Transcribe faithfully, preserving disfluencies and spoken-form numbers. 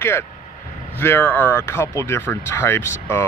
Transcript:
There are a couple different types of